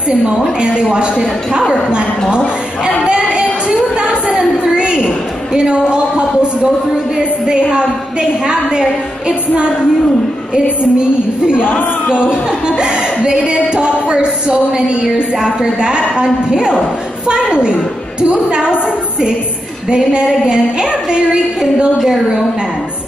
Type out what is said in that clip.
Simone, and they watched it at Power Plant Mall. And then in 2003, you know, all couples go through this. They have their "it's not you, it's me" fiasco. They didn't talk for so many years after that until finally, 2006, they met again and they rekindled their romance.